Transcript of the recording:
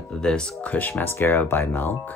This Kush Mascara by Milk.